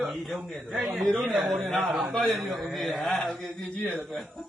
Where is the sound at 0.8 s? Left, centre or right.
Centre.